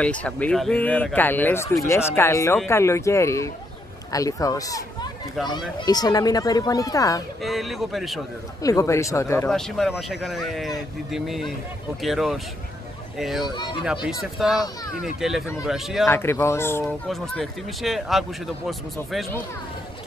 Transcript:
Σαμπίδη, καλές δουλειές, καλό καλοκαίρι. Αληθώς. Τι κάνουμε; Είσαι ένα μήνα περίπου ανοιχτά. Λίγο περισσότερο. Λίγο περισσότερο. Απλά σήμερα μας έκανε την τιμή ο καιρός. Είναι απίστευτα, είναι η τέλεια θερμοκρασία. Ακριβώς. Ο κόσμος το εκτίμησε, άκουσε το post μου στο Facebook.